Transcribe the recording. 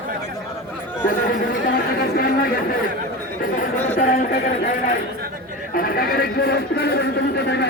যতক্ষণ পর্যন্ত আমার কাকার প্রাণ না গেছে ততক্ষণ পর্যন্ত তারা আমার কাকারে ছাড়ে নাই। আমার কাকার একজন হসপিটালে পর্যন্ত নিতে দেয় নাই।